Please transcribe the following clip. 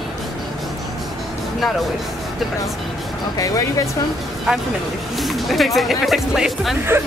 Not always. Depends. No. Okay, where are you guys from? I'm from Italy. If it explains. I'm from